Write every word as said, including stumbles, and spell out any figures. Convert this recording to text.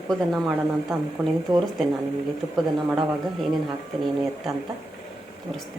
ತುಪ್ಪದನ್ನ ಮಾಡೋಣ ಅಂತ ಅಂದ್ಕೊಂಡಿನಿ. ತೋರಿಸ್ತೇನೆ ನಾನು ನಿಮಗೆ ತುಪ್ಪದನ್ನ ಮಾಡೋವಾಗ ಏನೇನು ಹಾಕ್ತೇನೆ, ಏನು ಎತ್ತ ಅಂತ ತೋರಿಸ್ತೇನೆ.